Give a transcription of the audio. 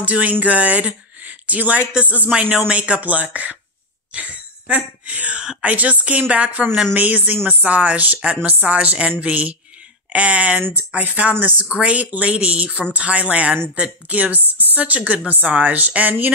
Doing good. Do you like this? Is my no makeup look. I just came back from an amazing massage at Massage Envy, and I found this great lady from Thailand that gives such a good massage. And